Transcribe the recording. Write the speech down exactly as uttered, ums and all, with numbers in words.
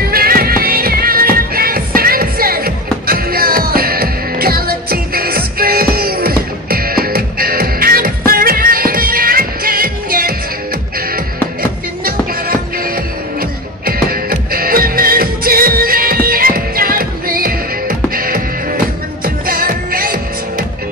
Right out of the sunset on your color T V screen. Out for all that I can get, if you know what I mean. Women to the left of me, women to the right.